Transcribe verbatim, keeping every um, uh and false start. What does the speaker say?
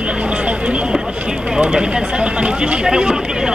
للمستوطنين هذا الشيء، يعني كان سابقا الجيش يحاول.